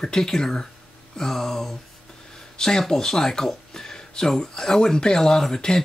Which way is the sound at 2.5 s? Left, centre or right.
Centre.